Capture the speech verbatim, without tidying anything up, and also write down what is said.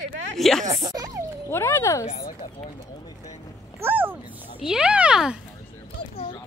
Yes. What are those? Yeah, I like that flooring. The only thing. Go. Yeah.